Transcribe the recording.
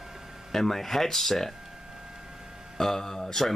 And my headset, sorry,